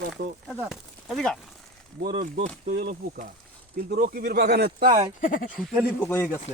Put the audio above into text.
তো বড় দোস্ত হলো পোকা, কিন্তু রকিবের বাগানে তাই সুতেলি পোকা হয়ে গেছে।